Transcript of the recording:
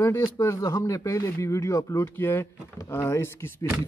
Friend, इस पर हमने पहले भी वीडियो अपलोड किया है, इसकी।